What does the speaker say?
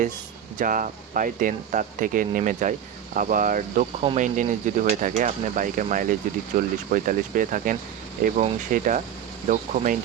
যা পাইতেন তার থেকে নেমে যায়। আবার দক্ষ মেইনটেনেন্স যদি হয়ে থাকে, আপনি বাইকের মাইলেজ যদি 40-45 পেয়ে থাকেন এবং সেটা দক্ষ।